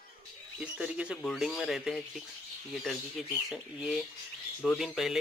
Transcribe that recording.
इस तरीके से ब्रूडिंग में रहते हैं चिक्स। ये टर्की के चिक्स हैं। ये 2 दिन पहले।